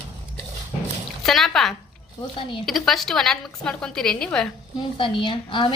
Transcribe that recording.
ಸನಾಪ. ಹೋ ಸಾನಿಯಾ. ಇದು first ಒಣದ್ mix ಮಾಡ್ಕೊಂತೀರಿ ನೀವು? ಹ್ಞೂ ಸಾನಿಯಾ, ಆಮೇಲೆ.